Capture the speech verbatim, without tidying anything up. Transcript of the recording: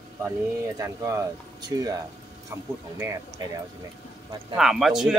ตอนนี้อาจารย์ก็เชื่อคำพูดของแม่ไปแล้วใช่ไหมว่า ถามว่าเชื่อ